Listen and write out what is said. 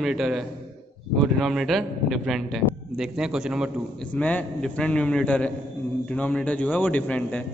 है, वो denominator different है। देखते हैं क्वेश्चन नंबर 2, इसमें डिफरेंट न्यूमरेटर है, डिनोमिनेटर जो है वो डिफरेंट है।